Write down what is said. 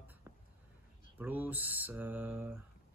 Plus.